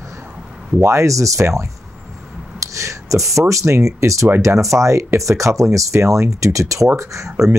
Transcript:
Why is this failing? The first thing is to identify if the coupling is failing due to torque or